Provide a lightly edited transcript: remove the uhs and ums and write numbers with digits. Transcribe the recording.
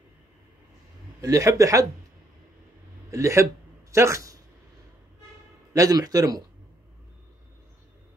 اللي يحب حد، اللي يحب شخص لازم يحترمه.